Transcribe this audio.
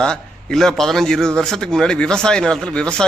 இல்லை 15-20 வருஷத்துக்கு முன்னாடி விவசாய நிலத்தில் விவசாய.